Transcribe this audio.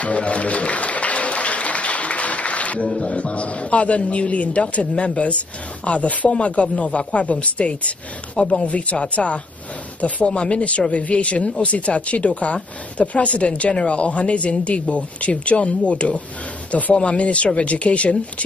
Other newly inducted members are the former governor of Akwa Ibom State, Obong Victor Attah, the former Minister of Aviation, Osita Chidoka, the President General Ohanaeze Ndigbo, Chief John Nwodo, the former Minister of Education,